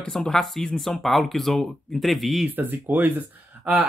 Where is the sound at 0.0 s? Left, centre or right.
Centre.